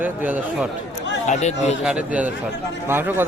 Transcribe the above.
2000 short. 60-এর 2000। 60-এর 2000 short. মাংস কত?